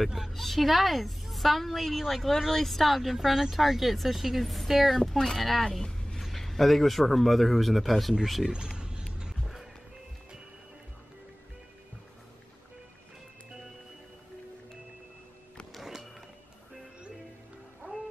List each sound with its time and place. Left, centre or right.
0.0 s a woman's voice: centre
5.7 s vehicle: centre
6.2 s a woman's voice: centre
8.5 s a sound: centre
9.2 s music: centre
15.7 s music: centre
17.8 s music: right